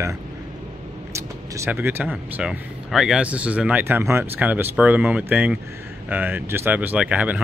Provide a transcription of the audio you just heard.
Just have a good time. So, all right, guys, this is a nighttime hunt. It's kind of a spur of the moment thing. Just I was like, I haven't